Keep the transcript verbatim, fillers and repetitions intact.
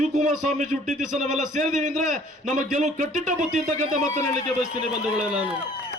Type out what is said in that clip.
ಶಿವಕುಮಾರ ಸ್ವಾಮೀಜಿ ಹುಟ್ಟಿದ ದಿವಸ ನಾವೆಲ್ಲ ಸೇರಿದೀವಿ ಅಂದ್ರೆ ನಮ್ಮ ಗೆಲುವು ಕಟ್ಟಿಟ್ಟ ಬುತ್ತಿ ಅಂತಕ್ಕಂಥ ಮಾತನ್ನ ಹೇಳಲಿಕ್ಕೆ ಬಯಸ್ತೀನಿ ಬಂಧುಗಳೇ ನಾನು.